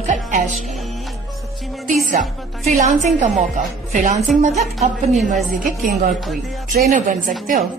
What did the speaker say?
कर ऐश करो। तीसरा, फ्रीलांसिंग का मौका। फ्रीलांसिंग मतलब अपनी मर्जी के किंग और क्वीन, ट्रेनर बन सकते हो।